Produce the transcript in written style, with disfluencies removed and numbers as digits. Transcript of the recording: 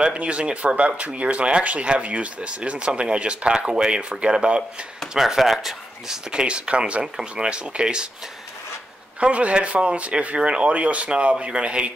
I've been using it for about 2 years, and I actually have used this. It isn't something I just pack away and forget about. As a matter of fact, this is the case it comes in. Comes with a nice little case. Comes with headphones. If you're an audio snob, you're going to hate